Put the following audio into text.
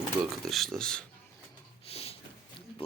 Oldu arkadaşlar.